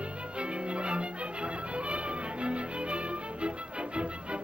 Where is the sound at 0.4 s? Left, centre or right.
Right.